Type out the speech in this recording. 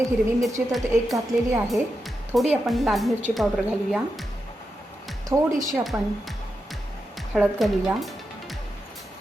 हिरवी मिरची तर एक घातलेली आहे, थोडी आपण लाल मिरची पावडर घालूया, थोडीशी आपण हळद घालूया.